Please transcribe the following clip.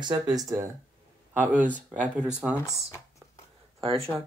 Next up is the Hot Wheels Rapid Response Fire Truck.